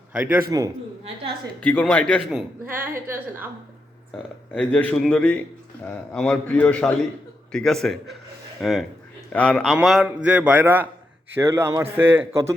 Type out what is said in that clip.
হাইটে আসমু? হেঁটে আসেন। কি করবো, হাইটে আসমু? হ্যাঁ, হেঁটে আসেন। এই যে সুন্দরী, আমার প্রিয় শালী, ঠিক আছে। হ্যাঁ, আর আমার যে বাইরা, সে হলো আমার সে কত।